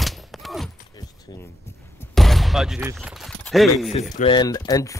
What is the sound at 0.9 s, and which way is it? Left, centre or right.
Keys jangling, centre.